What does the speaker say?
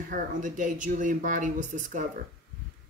Her on the day Julian's body was discovered.